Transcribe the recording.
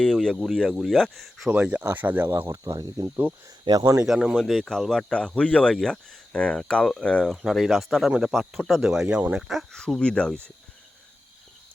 হইয়া ঘুরিয়া ঘুরিয়া সবাই আসা যাওয়া করতো আর কি। কিন্তু এখন এখানের মধ্যে এই কালভার্টটা হয়ে যাওয়া গিয়া আপনার এই রাস্তাটার মধ্যে পাথরটা দেওয়া গিয়া অনেকটা সুবিধা হয়েছে।